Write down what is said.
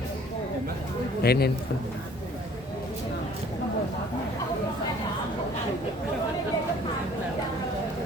เห็นเห็น